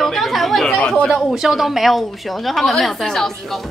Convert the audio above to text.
我刚才问这一坨的午休都没有午休，就他们没有在午休。